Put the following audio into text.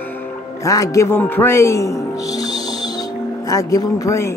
I give him praise. I give him praise.